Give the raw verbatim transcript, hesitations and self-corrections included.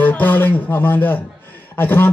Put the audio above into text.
Darling Amanda, I can't.